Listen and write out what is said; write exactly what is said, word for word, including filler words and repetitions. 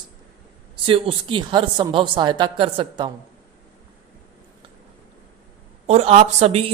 से उसकी हर संभव सहायता कर सकता हूं। और आप सभी।